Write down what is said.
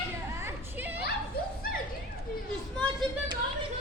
İsmail Çift'ten daha.